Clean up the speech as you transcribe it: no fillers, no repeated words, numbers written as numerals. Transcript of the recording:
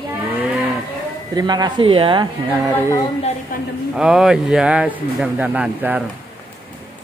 Terima kasih ya. Ya, mari. Tahun dari pandemi. Oh iya, mudah-mudahan lancar.